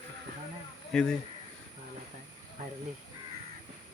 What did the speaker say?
ഏത്? പരളി.